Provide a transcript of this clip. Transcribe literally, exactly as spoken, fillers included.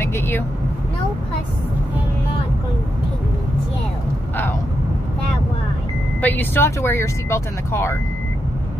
Get you? No, 'cause I'm not going to take me to jail. Oh. That why. But you still have to wear your seatbelt in the car.